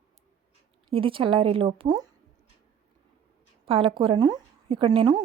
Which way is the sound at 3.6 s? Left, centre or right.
Centre.